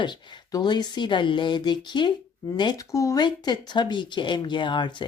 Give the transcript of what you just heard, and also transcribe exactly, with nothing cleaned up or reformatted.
Dolayısıyla L'deki net kuvvet de tabii ki M G artı.